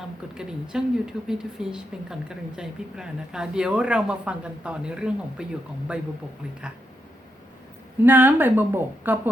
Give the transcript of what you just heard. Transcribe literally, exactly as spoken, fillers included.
กดกระดิ่งช่อง YouTube Peter Fish เป็นขวัญกำลังใจพี่ปลานะคะ เดี๋ยวเรามาฟังกันต่อในเรื่องของประโยชน์ของใบบัวบกเลยค่ะ น้ำใบบัวบกก็